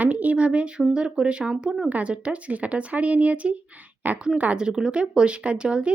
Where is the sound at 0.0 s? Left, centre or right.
Right.